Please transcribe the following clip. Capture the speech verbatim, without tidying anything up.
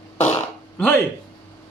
เฮ้ย